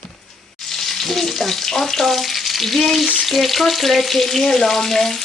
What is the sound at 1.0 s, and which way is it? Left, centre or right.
Frying, centre.